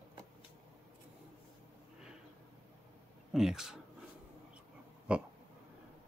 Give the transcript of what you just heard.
No jak. O.